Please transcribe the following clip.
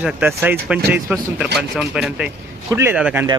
शकता, साईज 45 पासून तर 55 पर्यंत आहे. कुठले दादा कांदे?